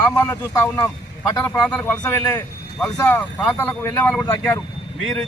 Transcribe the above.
గ్రామాల్లో చూస్తా ఉన్నాం. పట్టణ ప్రాంతాలకు వలస ప్రాంతాలకు వెళ్లే వాళ్ళు కూడా తగ్గారు. మీరు.